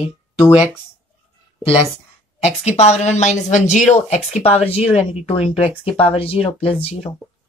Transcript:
2x plus x की power 1 minus 1 0, x की power 0 यानी कि 2 इंटू एक्स की power 0 plus 0।